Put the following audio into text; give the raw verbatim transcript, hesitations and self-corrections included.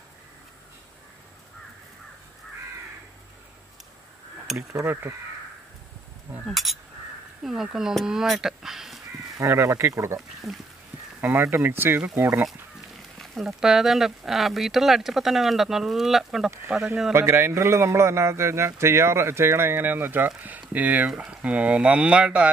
പൊടിക്കൂടെ ഇട്ടു. നമുക്ക് നന്നായിട്ട് അങ്ങനെ ഇളക്കി കൊടുക്കാം. നന്നായിട്ട് മിക്സ് ചെയ്ത് കൂടണം. അപ്പോൾ ഏതാണ്ട് ബീറ്ററിൽ അടിച്ചപ്പോൾ തന്നെ കണ്ടോ നല്ല കണ്ടോ പതഞ്ഞ. അപ്പോൾ ഗ്രൈൻഡറിൽ നമ്മൾ എന്നാ വെച്ച് കഴിഞ്ഞാൽ ചെയ്യാറ് ചെയ്യണം എങ്ങനെയാന്ന് വെച്ചാൽ ഈ നന്നായിട്ട്.